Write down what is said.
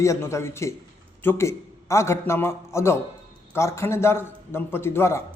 ફરિયાદ નોંધાવી છે. જોકે આ ઘટનામાં અગાઉ કારખાનેદાર દંપતી દ્વારા.